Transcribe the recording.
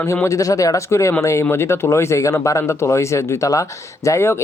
এই মসজিদের সাথে অ্যাটাচ করে মানে এই মসজিদটা তোলা হয়েছে, এখানে বারান্দা তোলা হয়েছে দুইতলা। যাই হোক।